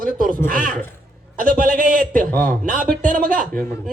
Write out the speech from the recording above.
ತೋರಿಸ್ಬೇಕು. ಅದು ಬಲಗೈ ಎತ್ತು. ನಾ ಬಿಟ್ಟೆ ಮಗ. ಏನ್ ಮಾಡಿದೆ?